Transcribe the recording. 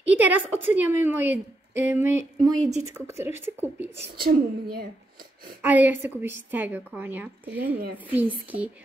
I teraz oceniamy moje dziecko, które chcę kupić. Czemu mnie? Ale ja chcę kupić tego konia. Ja nie. Fiński.